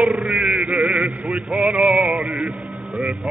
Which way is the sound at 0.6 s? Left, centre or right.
Centre.